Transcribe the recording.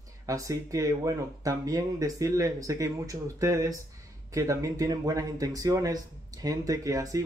Así que bueno, también decirles, yo sé que hay muchos de ustedes que también tienen buenas intenciones, gente que así